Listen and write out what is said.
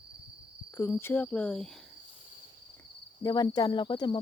ขึงเชือกเลย เดี๋ยววันจันทร์เราก็จะมา